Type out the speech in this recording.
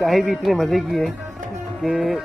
चाय भी इतने मज़े की है कि।